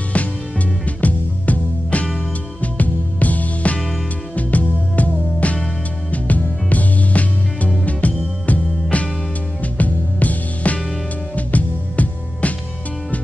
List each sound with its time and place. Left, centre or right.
0.1 s music: left